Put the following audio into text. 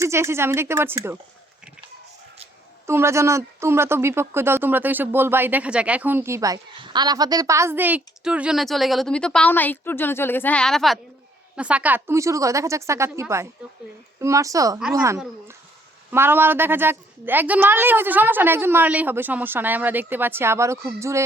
এসেছে এসেছে, আমি দেখতে পাচ্ছি তো। তোমরা তো বিপক্ষ দল, তোমরা তো এইসব বলবাই। দেখা যাক এখন কি পাই। আরাফাতের পাশ দিয়ে একটুর জন্য চলে গেল, তুমি তো পাও না, একটুর জন্য চলে গেছে। হ্যাঁ আরাফাত না সাকাত, তুমি শুরু করো, দেখা যাক সাকাত কি পায়। তুমি মারছো রুহান, মারো মারো, দেখা যাক। একজন মারলেই হয়েছে, সমস্যা নাই, একজন মারলেই হবে, সমস্যা নাই। আমরা দেখতে পাচ্ছি আবারও খুব জোরে।